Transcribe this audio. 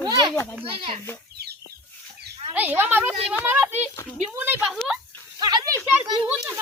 એ એવા મારો છે, એવા મારો છે, બીવું નહીં પાછું. આજે યાર બીવું તો.